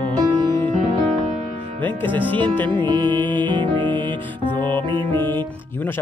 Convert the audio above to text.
Mi. Ven que se siente mi, mi, do, mi, mi. Y uno ya